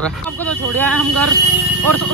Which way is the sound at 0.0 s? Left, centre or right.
Centre.